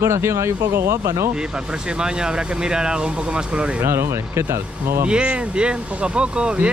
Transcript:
Decoración ahí un poco guapa, ¿no? Sí, para el próximo año habrá que mirar algo un poco más colorido. Claro, hombre. ¿Qué tal? ¿Cómo vamos? Bien, bien, poco a poco, bien.